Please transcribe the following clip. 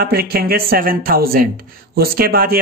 आप लिखेंगे 7000। उसके बाद ये।